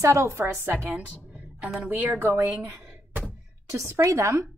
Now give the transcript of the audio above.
Settle for a second, and then we are going to spray them.